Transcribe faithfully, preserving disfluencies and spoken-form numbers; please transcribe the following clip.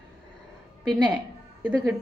പിന്നെ ഇത് കിട്ടി.